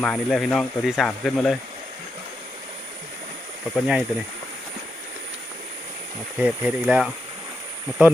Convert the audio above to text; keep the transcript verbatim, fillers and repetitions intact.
มานี่เลยพี่น้องตัวที่สามขึ้นมาเลย ปลากดใหญ่ตัวนี้ มาเทศเทศอีกแล้ว มาต้น.